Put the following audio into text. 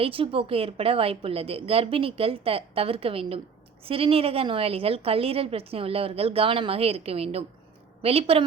வயிற்றுப்போக்கு ஏற்பட வாய்ப்புள்ளது. கர்ப்பிணிகள் தவிர்க்க வேண்டும். சிறுநீரக நோயாளிகள், கல்லீரல் பிரச்சனை உள்ளவர்கள் கவனமாக இருக்க வேண்டும். வெளிப்புறம்.